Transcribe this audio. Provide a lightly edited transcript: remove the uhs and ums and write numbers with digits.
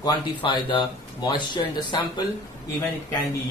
quantify the moisture in the sample. Even it can be